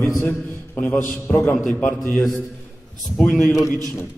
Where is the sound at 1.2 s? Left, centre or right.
Left.